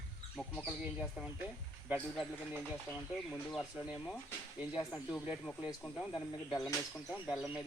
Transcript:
ముక్క ముక్కలకి ఏం చేస్తామంటే బెడ్ల బెడ్ల కింద ఏం చేస్తామంటే ముందు వరుసలోనేమో ఏం చేస్తాం, ట్యూబ్ లైట్ ముక్కలు వేసుకుంటాం, దాని మీద బెల్లం వేసుకుంటాం, బెల్లం మీద.